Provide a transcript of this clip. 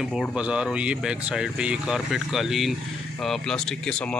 Board बाज़ार और ये बैक साइड पे ये कारपेट, कालीन, प्लास्टिक के सामान।